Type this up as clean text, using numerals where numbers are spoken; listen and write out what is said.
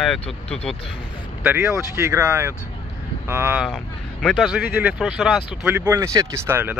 Тут вот в тарелочки играют. Мы даже видели в прошлый раз, тут волейбольные сетки ставили, да?